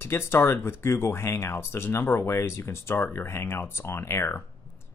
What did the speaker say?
To get started with Google Hangouts, there's a number of ways you can start your Hangouts on Air.